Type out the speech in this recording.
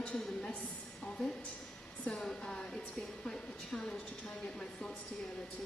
In the mess of it. So it's been quite a challenge to try and get my thoughts together to